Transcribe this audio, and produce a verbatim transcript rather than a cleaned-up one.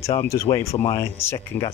I'm just waiting for my second gas.